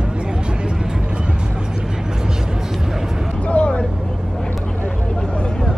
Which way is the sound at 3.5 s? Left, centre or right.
Left.